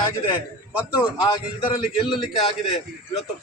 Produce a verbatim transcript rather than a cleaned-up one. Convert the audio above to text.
ಆಗಿದೆ ಮತ್ತು ಹಾಗೆ ಇದರಲ್ಲಿ ಗೆಲ್ಲಲಿಕ್ಕೆ ಆಗಿದೆ ಇವತ್ತು.